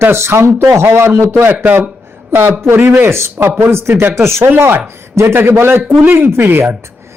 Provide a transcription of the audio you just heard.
শান্ত হওয়ার মতো একটা পরিবেশ বা পরিস্থিতি, একটা সময়, যেটাকে বলা হয় কুলিং পিরিয়ড।